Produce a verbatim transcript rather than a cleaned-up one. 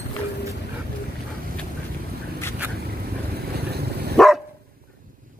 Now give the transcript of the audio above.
(no speech)